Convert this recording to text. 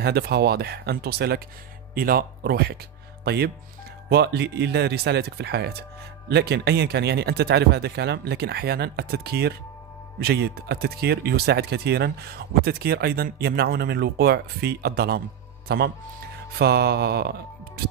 هدفها واضح، أن توصلك إلى روحك، طيب، وإلى رسالتك في الحياة. لكن أيا كان، يعني أنت تعرف هذا الكلام، لكن أحيانا التذكير جيد، التذكير يساعد كثيرا، والتذكير أيضا يمنعنا من الوقوع في الظلام. تمام.